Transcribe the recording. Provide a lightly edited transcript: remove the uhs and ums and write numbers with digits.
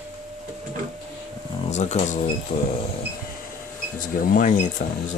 Заказывают из Германии, там, из